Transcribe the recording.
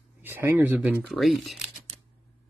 These hangers have been great.